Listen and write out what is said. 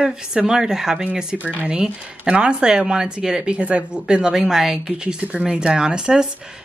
Similar to having a Supermini, and honestly I wanted to get it because I've been loving my Gucci Supermini Dionysus.